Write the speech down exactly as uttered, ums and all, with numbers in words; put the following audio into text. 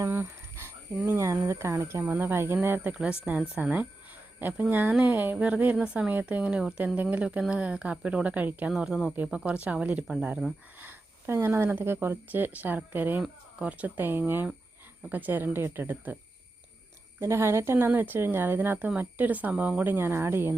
ഇന്ന് ഞാനിത് കാണിക്കാൻ പോകുന്ന വൈകുന്നേരത്തേക്കുള്ള സ്നാക്സാണ്. അപ്പം ഞാൻ വെറുതെ ഇരുന്ന സമയത്ത് ഇങ്ങനെ ഓർത്ത് എന്തെങ്കിലുമൊക്കെ ഒന്ന് കാപ്പിയുടെ കൂടെ കഴിക്കാമെന്ന് ഓർത്ത് നോക്കിയപ്പോൾ കുറച്ച് അവലിരിപ്പുണ്ടായിരുന്നു. അപ്പം ഞാൻ അതിനകത്തേക്ക് കുറച്ച് ശർക്കരയും കുറച്ച് തേങ്ങയും ഒക്കെ ചിരണ്ടിയിട്ടെടുത്ത്. ഇതിന്റെ ഹൈലൈറ്റ് എന്നാന്ന് വെച്ച് കഴിഞ്ഞാൽ ഇതിനകത്ത് മറ്റൊരു സംഭവം കൂടി ഞാൻ ആഡ് ചെയ്യുന്നു.